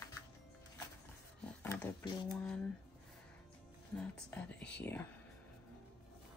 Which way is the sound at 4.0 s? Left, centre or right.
Centre.